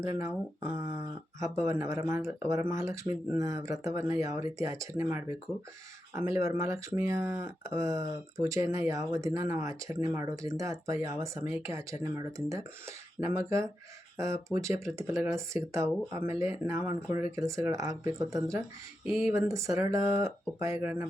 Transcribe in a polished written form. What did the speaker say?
ಅಂದರೆ ನಾವು ಹಬ್ಬವನ್ನು ವರಮಹಾಲಕ್ಷ್ಮಿ ವ್ರತವನ್ನು ಯಾವ ರೀತಿ ಆಚರಣೆ ಮಾಡಬೇಕು, ಆಮೇಲೆ ವರಮಹಾಲಕ್ಷ್ಮಿಯ ಪೂಜೆಯನ್ನು ಯಾವ ದಿನ ನಾವು ಆಚರಣೆ ಮಾಡೋದ್ರಿಂದ ಅಥವಾ ಯಾವ ಸಮಯಕ್ಕೆ ಆಚರಣೆ ಮಾಡೋದ್ರಿಂದ ನಮಗೆ ಪೂಜೆ ಪ್ರತಿಫಲಗಳು ಸಿಗ್ತಾವೆ. ಆಮೇಲೆ ನಾವು ಅಂದ್ಕೊಂಡಿರೋ ಕೆಲಸಗಳು ಆಗಬೇಕು ಅಂತಂದ್ರೆ ಈ ಒಂದು ಸರಳ ಉಪಾಯಗಳನ್ನು.